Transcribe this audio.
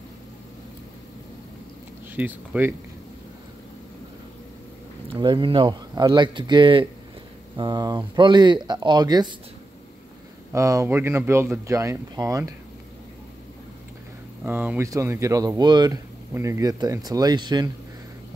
She's quick. Let me know. I'd like to get probably August. We're gonna build a giant pond. We still need to get all the wood. We need to get the insulation.